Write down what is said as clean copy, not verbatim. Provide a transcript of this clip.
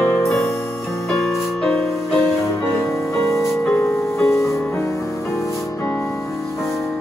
(no speech)